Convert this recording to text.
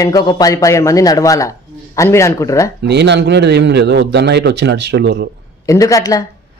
వెనుక ఒక 10-15 మంది నడవాలా అని మీరు అనుకుంటారా? నేను అనుకునేది ఏం లేదు, వద్దన్న ఇటు వచ్చి నడిచేటోళ్ళు. ఎందుకు అట్లా?